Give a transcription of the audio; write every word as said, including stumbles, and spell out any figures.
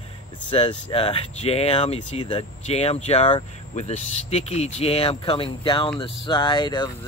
It says uh, jam. You see the jam jar with the sticky jam coming down the side of the